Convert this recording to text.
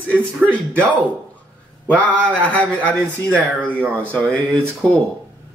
It's pretty dope. Well, I didn't see that early on, so it's cool.